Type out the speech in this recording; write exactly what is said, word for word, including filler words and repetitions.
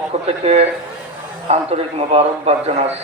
পক্ষ থেকে আন্তরিক মোবারকবাদ জানাচ্ছি।